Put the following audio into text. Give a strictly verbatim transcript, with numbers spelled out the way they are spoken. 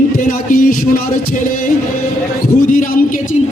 চিনতে নাকি সোনার ছেলে, ক্ষুদিরামকে চিনতে।